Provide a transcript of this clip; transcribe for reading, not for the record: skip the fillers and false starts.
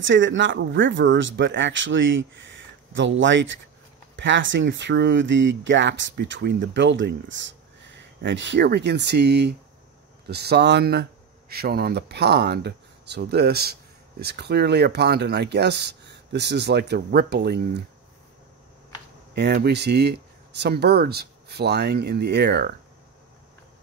Say that not rivers, but actually the light passing through the gaps between the buildings. And here we can see the sun shone on the pond. So this is clearly a pond, and I guess this is like the rippling. And we see some birds flying in the air.